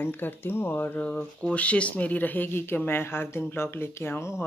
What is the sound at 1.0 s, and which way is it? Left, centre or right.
Speech, centre.